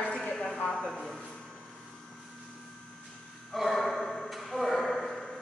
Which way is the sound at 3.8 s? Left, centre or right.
Centre.